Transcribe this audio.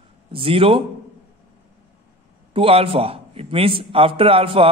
0 to alpha. It means after alpha.